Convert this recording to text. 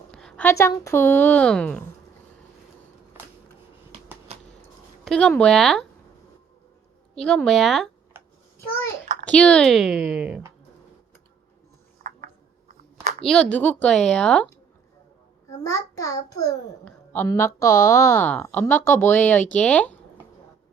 화장품. 그건 뭐야? 이건 뭐야? 귤. 귤. 이거 누구 거예요? 엄마 거품. 엄마 거. 엄마 거 뭐예요, 이게?